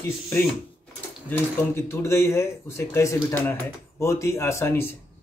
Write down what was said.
की स्प्रिंग जो इस पंप की टूट गई है उसे कैसे बिठाना है बहुत ही आसानी से।